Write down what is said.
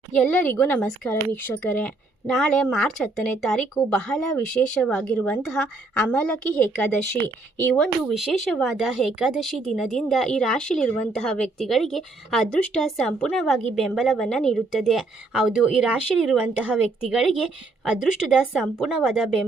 ಎಲ್ಲರಿಗೂ ನಮಸ್ಕಾರ ವೀಕ್ಷಕರೇ. ನಾಳೆ ಮಾರ್ಚ್ 10ನೇ ತಾರೀಕು ಬಹಳ ವಿಶೇಷವಾಗಿರುವಂತಹ ಅಮಲಕಿ ಏಕಾದಶಿ. ಈ ಒಂದು ವಿಶೇಷವಾದ ಏಕಾದಶಿ ದಿನದಿಂದ ಈ ರಾಶಿಯಲ್ಲಿರುವಂತಹ ವ್ಯಕ್ತಿಗಳಿಗೆ ಅದೃಷ್ಟ ಸಂಪೂರ್ಣವಾಗಿ ಬೆಂಬಲವನ್ನು ನೀಡುತ್ತದೆ. ಹೌದು, ಈ ರಾಶಿಯಲ್ಲಿರುವಂತಹ ವ್ಯಕ್ತಿಗಳಿಗೆ ಅದೃಷ್ಟದ ಸಂಪೂರ್ಣವಾದ.